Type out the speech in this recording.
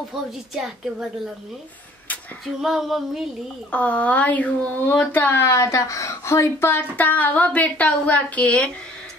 भौजी चाह के बदला में चुमा उमा मिली? आई हो दादा, हई बतावा बेटा हुआ के।